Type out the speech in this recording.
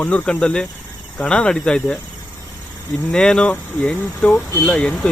ಹೊನ್ನೂರು ಕಣದಲ್ಲಿ ಕಣ ನಡೀತಾ ಇದೆ. ಇನ್ನೇನು 8 ಇಲ್ಲ 8.